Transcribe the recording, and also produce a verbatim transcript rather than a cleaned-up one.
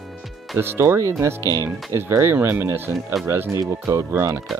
The story in this game is very reminiscent of Resident Evil Code Veronica.